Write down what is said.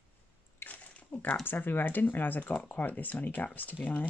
Got gaps everywhere. I didn't realise I'd got quite this many gaps, to be honest.